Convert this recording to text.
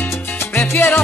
Prefiero.